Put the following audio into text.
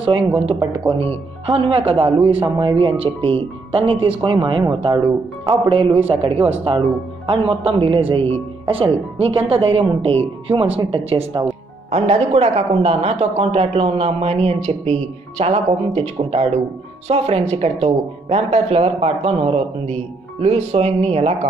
Sowing గొంతు పట్టుకొని, హా నువ్వే కదా లూయిస్ అమ్మాయివి అని చెప్పి తన్ని తీసుకొని మాయమవుతాడు. అప్పుడే లూయిస్ అక్కడికి వస్తాడు అండ్ మొత్తం రిలీజ్ అయ్యి, అసలు నీకెంత ధైర్యం ఉంటే హ్యూమన్స్ని టచ్ చేస్తావు, అండ్ అది కూడా కాకుండా నాతో కాంట్రాక్ట్లో ఉన్న అమ్మాయిని అని చెప్పి చాలా కోపం తెచ్చుకుంటాడు. సో ఫ్రెండ్స్, ఇక్కడితో vampire flower part 1 over అవుతుంది. లూయిస్ సోయింగ్ని ఎలా